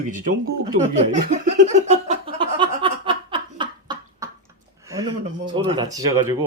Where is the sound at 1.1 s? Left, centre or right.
Centre.